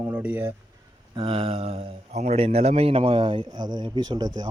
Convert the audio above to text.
அவங்களுடைய நிலைமை நம்ம அதை எப்படி சொல்கிறது?